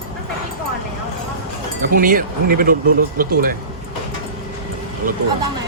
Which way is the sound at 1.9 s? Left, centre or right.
Right.